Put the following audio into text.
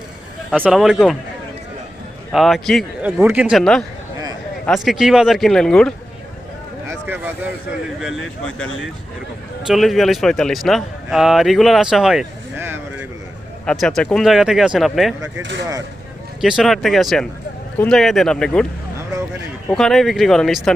আসসালামু আলাইকুম। কি গুড় কিনছেন না? হ্যাঁ। আজকে কি বাজার কিনলেন গুড়? আজকে বাজার 40, 42, 45 এরকম। 40, 42, 45 না? রেগুলার আসা হয়? হ্যাঁ, আমরা রেগুলার। আচ্ছা আচ্ছা, কোন জায়গা থেকে আসেন আপনি? আমরা কেশরহাট। কেশরহাট থেকে আসেন। কোন জায়গায় দেন আপনি গুড়? আমরা ওখানে। ওখানেই বিক্রি করেন স্থানীয়।